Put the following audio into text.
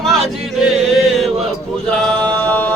माझी देव पूजा.